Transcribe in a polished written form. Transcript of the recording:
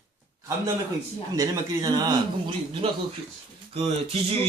감남에 좀 내리막길이잖아. 그럼 우리 누나 그 뒤지.